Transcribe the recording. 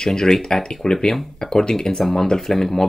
Exchange rate at equilibrium according in the Mundell-Fleming model.